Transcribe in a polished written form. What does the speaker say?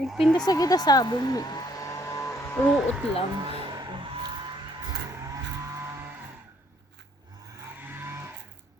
Pintas na kita sabon. Ruot lang.